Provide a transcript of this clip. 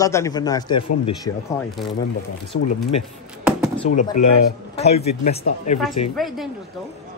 I don't even know if they're from this year. I can't even remember, bruv. It's all a myth. It's all a blur. COVID messed up everything. Very dangerous though.